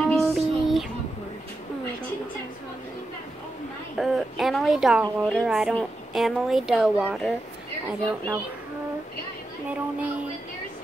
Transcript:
Emily Dauwalter. Emily Dauwalter. I don't know her middle name.